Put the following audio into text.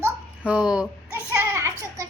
हो. कसं असं.